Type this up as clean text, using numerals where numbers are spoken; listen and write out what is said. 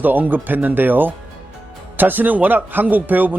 언급했는데요. 자신은 워낙 한국 배우분